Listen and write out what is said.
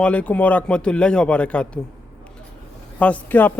আলাইকুম রহমতুল্লাহ বারাকাতু। আজকে।